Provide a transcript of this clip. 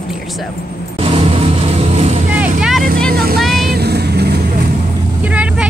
So. Okay, Dad is in the lane. Getting ready to pay.